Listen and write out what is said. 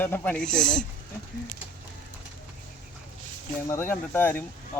പണി കിട്ടിയത്. കിണറ് കണ്ടിട്ട് ആരും.